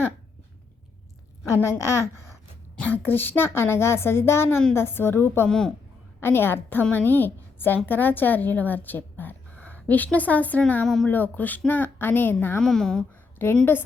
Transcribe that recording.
కృష్ణ అనగా సచిదానంద స్వరూపము అని అర్థమని శంకరాచార్యుల వారు చెప్పారు. విష్ణు సహస్రనామములో కృష్ణ అనే నామము 2.